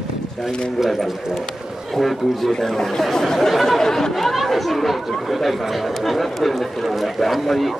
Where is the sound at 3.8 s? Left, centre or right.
Centre.